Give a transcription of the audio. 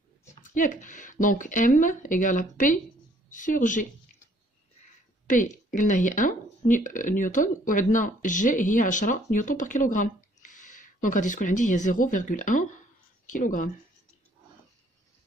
ياك؟ Donc M égale P sur G. P قلنا هي 1 نيوتن وعندنا G هي 10 newton par kilogramme، donc غادي تكون عندي هي 0,1 كيلوغرام.